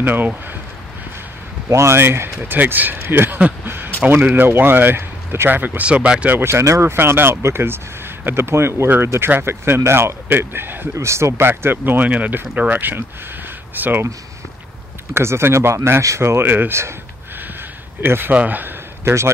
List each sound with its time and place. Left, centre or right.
0.0 s speech: right
1.7 s speech: right
6.3 s speech: right
11.0 s speech: right
15.1 s speech: right
18.0 s speech: right
18.3 s speech: right
19.0 s speech: right